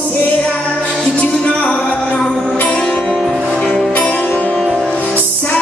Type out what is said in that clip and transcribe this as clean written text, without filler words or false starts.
Say that you do not know.